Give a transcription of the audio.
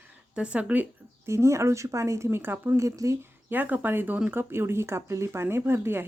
तर सगळी तिन्ही अळूची पाने इथे मी कापून घेतली. या कपाने 2 कप एवढी ही कापलेली पाने भरली आहे.